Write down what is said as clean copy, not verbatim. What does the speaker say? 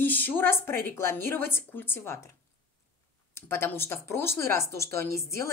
Еще раз прорекламировать культиватор. Потому что в прошлый раз то, что они сделали,